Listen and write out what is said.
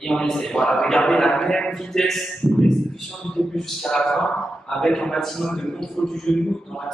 Et on essaie, voilà, de garder la même vitesse d'exécution du début jusqu'à la fin, avec un maximum de contrôle du genou dans